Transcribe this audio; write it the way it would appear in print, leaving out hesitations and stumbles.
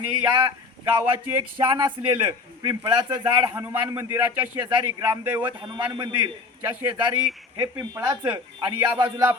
आणि या गावाची एक शान असलेलं पिंपळाचं झाड हनुमान मंदिराच्या शेजारी, ग्रामदैवत हनुमान मंदिरच्या शेजारी हे पिंपळाचं आणि या बाजूला.